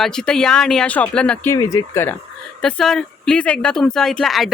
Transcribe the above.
तर या आणि या शॉपला नक्की व्हिजिट करा. तर सर, प्लीज एकदा तुमचा इथला ॲड्रेस.